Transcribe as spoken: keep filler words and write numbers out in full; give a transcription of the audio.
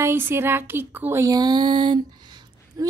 Si Rocky ko, ayan.